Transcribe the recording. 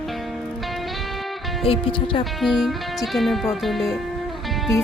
এই পিঠাটা আপনি চিকেনের বদলে বিফ।